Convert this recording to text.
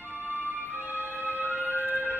(no speech)